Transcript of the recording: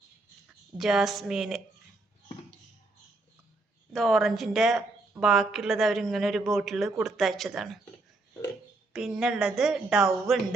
ജാസ്മീന്. ഇത് ഓറഞ്ചിന്റെ ബാക്കിയുള്ളത് അവരിങ്ങനെ ഒരു ബോട്ടിൽ കൊടുത്തയച്ചതാണ്. പിന്നുള്ളത് ഡവ് ഉണ്ട്.